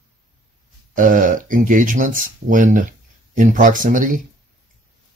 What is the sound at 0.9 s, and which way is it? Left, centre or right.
Speech, right.